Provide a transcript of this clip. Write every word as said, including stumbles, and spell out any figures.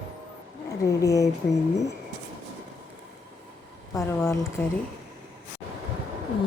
Ready అయిపోయింది పర్వాల్ curry.